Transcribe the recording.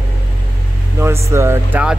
Notice the Dodge